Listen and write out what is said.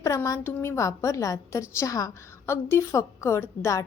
प्रमाण तुम्ही वापरलात तर चहा अगदी फक्कड दाट.